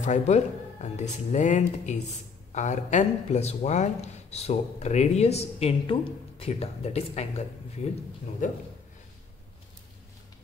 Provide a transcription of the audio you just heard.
Fiber, and this length is Rn plus y, so radius into theta, that is angle. We will know the.